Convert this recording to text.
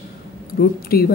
Root 3.